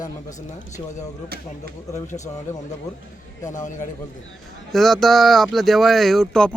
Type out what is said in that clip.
हनुमान प्रसन्न शिवादेवा group Mamdapur, Ravisheth Sonawane Mamdapur या नावाने गाडी बोलते. तर आता आपला देवा आहे टॉप.